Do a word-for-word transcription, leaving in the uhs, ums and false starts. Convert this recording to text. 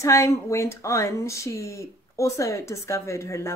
Time went on, she also discovered her love.